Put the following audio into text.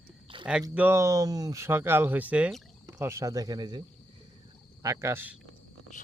একদম সকাল হয়েছে, ফর্সা দেখেন এই যে আকাশ।